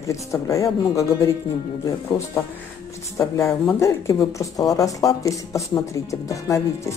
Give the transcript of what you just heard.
Представляю, я много говорить не буду, я просто представляю модельки, вы просто расслабьтесь и посмотрите, вдохновитесь.